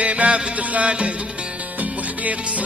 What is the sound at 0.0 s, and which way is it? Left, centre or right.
Music, right.